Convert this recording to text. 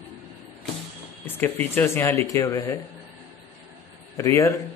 इसके फीचर्स यहाँ लिखे हुए हैं। रियर।